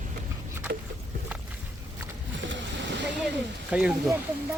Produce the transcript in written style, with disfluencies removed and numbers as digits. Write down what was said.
கை எடுத்துக்கோ.